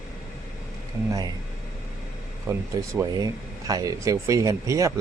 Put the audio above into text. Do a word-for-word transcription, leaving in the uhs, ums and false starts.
ข้างใน คนสวยๆ ถ่ายเซลฟี่กันเพียบ